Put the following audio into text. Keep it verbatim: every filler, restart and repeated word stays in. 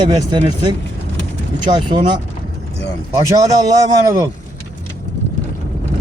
Beslenirsin. Üç ay sonra. Devam. Paşa hadi Allah'a emanet ol.